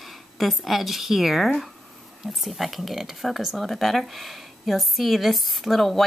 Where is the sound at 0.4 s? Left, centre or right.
Centre.